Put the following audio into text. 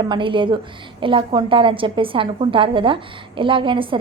Money లేదు, ఎలా కొంటారని చెప్పేసి అనుకుంటారు కదా. ఎలాగైనా సరే.